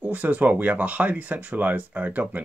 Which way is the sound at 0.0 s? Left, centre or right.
Right.